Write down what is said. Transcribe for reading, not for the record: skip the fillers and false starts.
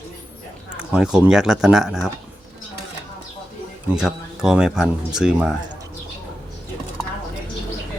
หอยขมยักษ์รัตนะนะครับ นี่ครับพ่อแม่พันธุ์ผมซื้อมา